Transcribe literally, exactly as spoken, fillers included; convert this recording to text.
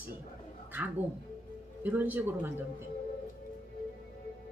가공 이런 식으로 만들면 돼.